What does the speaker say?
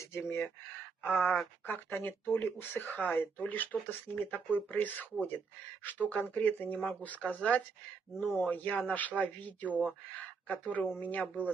А как-то они то ли усыхают, то ли что-то с ними такое происходит. Что конкретно, не могу сказать, но я нашла видео, которое у меня было.